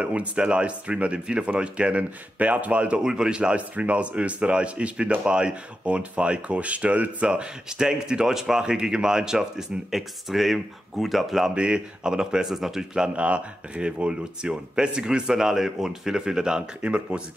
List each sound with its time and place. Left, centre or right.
0.0 s speech: right
3.0 s speech: centre
3.7 s speech: right
7.2 s speech: centre
11.5 s speech: right; by 12.8 s centre
13.1 s speech: right
15.2 s speech: centre; by 17.2 s right